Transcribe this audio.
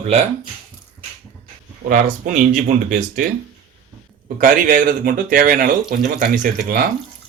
ஒரு அரை ஸ்பூன் இஞ்சி பூண்டு பேஸ்ட்டு. இப்போ கறி வேகிறதுக்கு மட்டும் தேவையான அளவு கொஞ்சமாக தண்ணி சேர்த்துக்கலாம்.